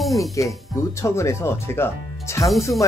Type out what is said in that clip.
님께 요청을 해서 제가 장수말.